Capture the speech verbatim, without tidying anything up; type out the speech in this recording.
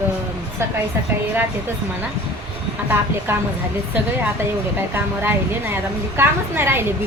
सकाळी सकाळी राहतेतच म्हणा. आता आपले कामं झाले सगळे, आता एवढे काय कामं राहिले नाही आता, म्हणजे कामच नाही राहिले.